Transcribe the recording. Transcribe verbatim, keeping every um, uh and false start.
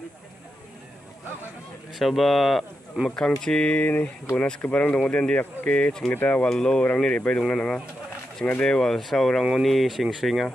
Saba makangchi bonas kebarang dongoden di akke chingita wallo orang ni rebai dongna nanga. Chingade walsa orang oni singsinga.